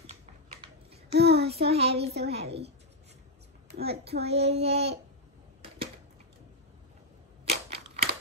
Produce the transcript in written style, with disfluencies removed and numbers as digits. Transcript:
Oh, so heavy, so heavy. What toy is it?